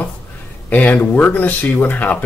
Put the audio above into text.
And we're going to see what happens.